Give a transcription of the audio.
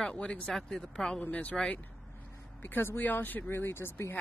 Out what exactly the problem is, right? Because we all should really just be